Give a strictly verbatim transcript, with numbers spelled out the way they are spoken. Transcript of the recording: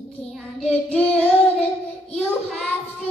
Can't do this. You have to.